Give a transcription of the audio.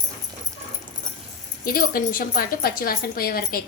ఇది ఒక నిమిషం పాటు పచ్చివాసన పోయే వరకు అయితే.